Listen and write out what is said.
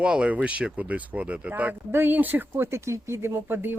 І ви ще кудись ходите, так? До інших котиків підемо, подивимося.